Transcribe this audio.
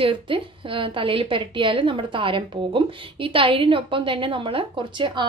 ചേർത്ത് തലയിൽ പുരട്ടിയാൽ നമ്മുടെ താരൻ പോകും. ഈ തൈരിനൊപ്പം തന്നെ നമ്മൾ കുറച്ച്